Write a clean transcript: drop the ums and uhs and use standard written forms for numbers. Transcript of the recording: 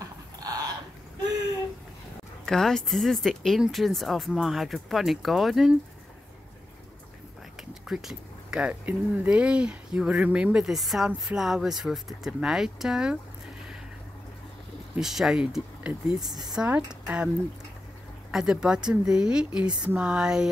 Guys, this is the entrance of my hydroponic garden. If I can quickly go in there, you will remember the sunflowers with the tomato. Let me show you this side. At the bottom there is my